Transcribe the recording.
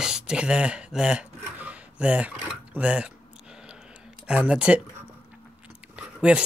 Sticker there, there, there, there. And that's it. We have